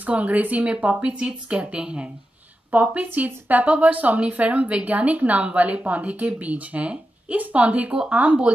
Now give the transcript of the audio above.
इसको अंग्रेजी में पॉपी सीड्स कहते हैं। पॉपी सीड्स पैपावर सोमनीफेरम वैज्ञानिक नाम वाले पौधे के बीज हैं। इस पौधे को आम बोल।